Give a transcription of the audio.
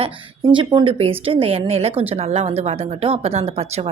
இஞ்சி பூண்டு பேஸ்ட்டு இந்த எண்ணெயில் கொஞ்சம் நல்லா வந்து வதங்கட்டும். அப்போ தான் அந்த பச்சை